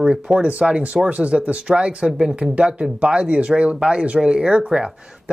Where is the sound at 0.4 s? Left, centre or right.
Right.